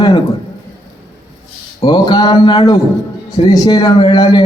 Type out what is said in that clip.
అనుకో. ఓకాలం నాడు శ్రీశైలం వెళ్ళాలి.